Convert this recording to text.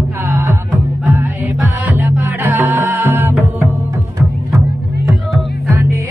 खाबो बाइबल पढ़ाबो।